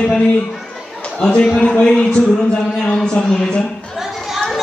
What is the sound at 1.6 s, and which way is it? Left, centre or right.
A man's voice, centre.